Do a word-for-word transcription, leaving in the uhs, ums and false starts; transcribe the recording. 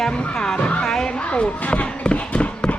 ยมข่าตะไคร้มะกรูด